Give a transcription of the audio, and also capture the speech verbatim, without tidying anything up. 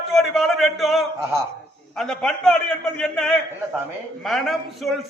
வாழ வேண்டும். ஆஹா. அந்த பண்பாடு என்பது என்ன? என்ன சாமி? மனம், சொல்.